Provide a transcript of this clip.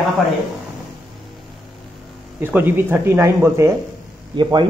यहाँ पर है, इसको GB 39 बोलते हैं ये पॉइंट।